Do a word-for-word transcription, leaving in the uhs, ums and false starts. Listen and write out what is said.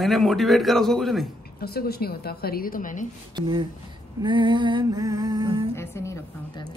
मैंने मोटिवेट करा उसको कुछ नहीं, उससे कुछ नहीं होता, खरीदी तो मैंने। ने, ने, ने। ऐसे नहीं रखना होता है।